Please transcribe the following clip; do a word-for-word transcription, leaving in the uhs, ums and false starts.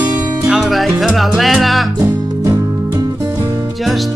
I'll write her a letter just.